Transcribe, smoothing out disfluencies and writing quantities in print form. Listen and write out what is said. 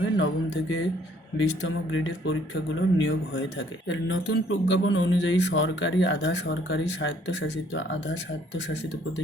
নবম থেকে 20তম গ্রেডের পরীক্ষাগুলো নিয়োগ হয়ে থাকে। এর নতুন প্রজ্ঞাপন অনুযায়ী সরকারি, আধা সরকারি, স্বায়ত্তশাসিত, আধা স্বায়ত্তশাসিত।